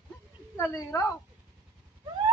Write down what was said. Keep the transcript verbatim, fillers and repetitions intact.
Salero.